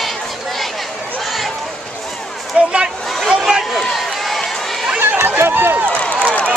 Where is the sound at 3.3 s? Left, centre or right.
Centre.